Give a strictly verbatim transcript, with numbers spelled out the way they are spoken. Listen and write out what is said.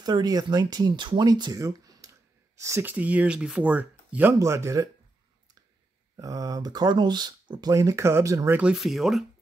thirtieth, nineteen twenty-two, sixty years before Youngblood did it. Uh, the Cardinals were playing the Cubs in Wrigley Field.